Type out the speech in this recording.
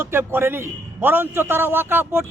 হস্তক্ষেপ করেনি, বরঞ্চ তারা ওয়াকফ বোর্ড।